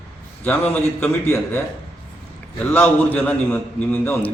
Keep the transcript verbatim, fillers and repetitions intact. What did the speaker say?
ಜಾಮಾ ಮಸ್ಜಿದ್ committee ಅಂದರೆ ಎಲ್ಲ ಊರು ಜನ ನಿಮ್ಮ ನಿಮ್ಮಿಂದ ಒಂದು.